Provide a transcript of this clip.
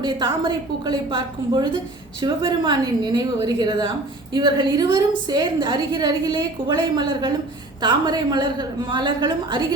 தாமரை பூக்களை பார்க்கும் பொழுது சிவபெருமானின் நினைவு வருகிறதாம். இவர்கள் இருவரும் சேர்ந்து அருகில் அருகிலே குவளை மலர்களும் தாமரை மலர்களும் அருகில்.